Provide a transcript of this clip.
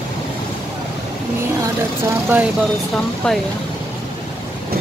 Ini ada cabai baru sampai ya.